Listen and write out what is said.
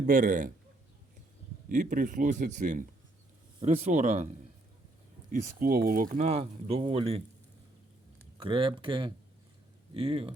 Бере. І прийшлося цим. Ресора із скловолокна доволі крепке. І